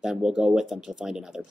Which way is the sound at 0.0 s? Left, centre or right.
Centre.